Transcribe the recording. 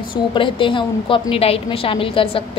Soup रहते हैं उनको अपनी डाइट में शामिल कर सकते।